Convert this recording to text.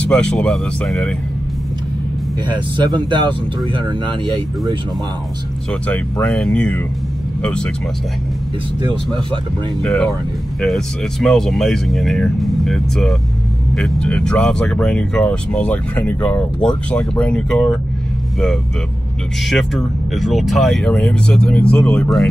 Special about this thing, Daddy? It has 7,398 original miles. So it's a brand new 06 Mustang. It still smells like a brand new car in here. Yeah, it smells amazing in here. It drives like a brand new car, smells like a brand new car, works like a brand new car. The shifter is real tight. I mean, it's literally brand